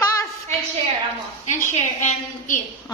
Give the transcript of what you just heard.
Mask. And share, amo. And share and eat.